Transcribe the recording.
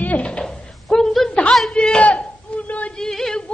공둔탑이 무너지고.